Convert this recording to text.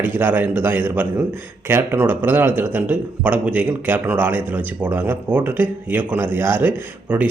நடிக்கிறாரா என்று தான் எதிர்பார்க்கிறது. கேப்டனோட பிறந்தநாள் தினத்தன்று படப்பூஜைகள் கேப்டனோட ஆலயத்தில் வச்சு போடுவாங்க. போட்டுட்டு இயக்குனர் யார், ப்ரொடியூசர்.